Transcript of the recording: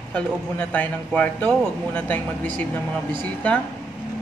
Sa loob muna tayo ng kwarto, huwag muna tayong mag-receive ng mga bisita.